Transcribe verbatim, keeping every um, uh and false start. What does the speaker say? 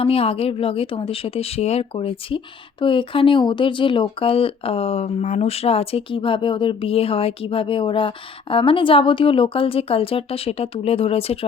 আমি আগের ব্লগে তোমাদের সাথে শেয়ার করেছি। তো এখানে ওদের যে লোকাল মানুষরা আছে, কিভাবে ওদের বিয়ে হয়, কিভাবে ওরা মানে যাবতীয় লোকাল যে কালচারটা সেটা তুলে ধরেছে।